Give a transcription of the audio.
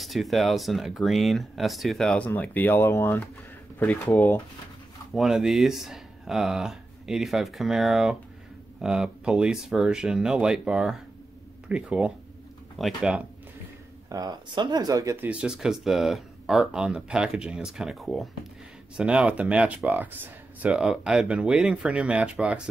S2000, a green S2000, like the yellow one. Pretty cool. One of these, 85 Camaro, police version, no light bar. Pretty cool. Like that. Sometimes I'll get these just because the art on the packaging is kind of cool. So now at the Matchbox. So I had been waiting for new Matchboxes.